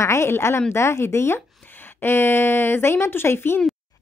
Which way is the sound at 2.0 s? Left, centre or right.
Left.